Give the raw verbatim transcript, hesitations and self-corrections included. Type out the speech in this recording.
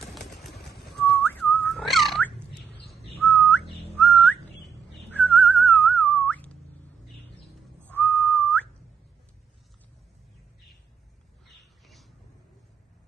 (no speech)